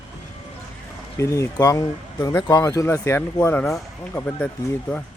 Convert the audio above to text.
ปีนี้กลอง ตั้งแต่กลองก็ชุดละแสนกว่าแล้วเนาะ มันก็เป็นตาตีตั๊ว